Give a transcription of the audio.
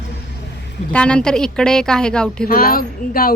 त्यानंतर इकडे एक आहे गावठी गुलाब. गाव.